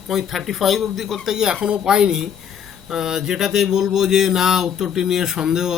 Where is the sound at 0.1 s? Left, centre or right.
Centre.